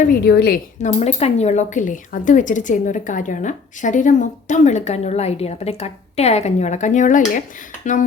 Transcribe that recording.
വീഡിയോയിലേ നമ്മൾ കഞ്ഞിവെള്ളമൊക്കെ ഇല്ലേ, അത് വെച്ചിട്ട് ചെയ്യുന്ന ഒരു കാര്യമാണ് ശരീരം മൊത്തം വെളുക്കാനുള്ള ഐഡിയ. അപ്പോൾ കട്ടയായ കഞ്ഞിവെള്ളം ഇല്ലേ,